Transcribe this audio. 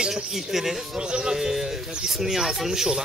Çok ilkleri ismini yazdırmış olan.